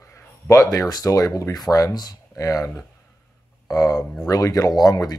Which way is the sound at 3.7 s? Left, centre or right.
Left.